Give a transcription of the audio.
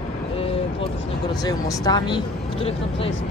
Pod różnego rodzaju mostami, których no tutaj jest.